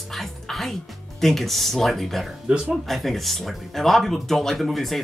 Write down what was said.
I think it's slightly better. This one? I think it's slightly. And a lot of people don't like the movie. They say